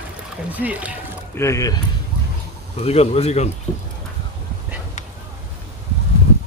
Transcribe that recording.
Can you see it? Yeah. Where's he gone? Where's he gone?